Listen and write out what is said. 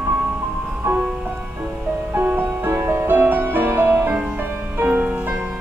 (no speech)